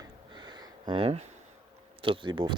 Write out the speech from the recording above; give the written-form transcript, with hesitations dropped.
Co tutaj było w